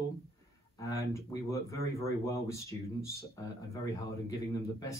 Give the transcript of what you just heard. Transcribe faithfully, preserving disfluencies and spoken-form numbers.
And we work very, very well with students uh, and very hard in giving them the best.